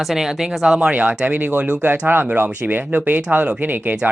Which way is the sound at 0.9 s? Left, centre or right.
Right.